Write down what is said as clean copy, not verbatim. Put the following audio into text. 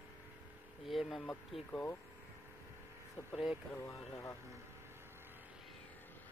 ये मैं मक्की को स्प्रे करवा रहा हूँ।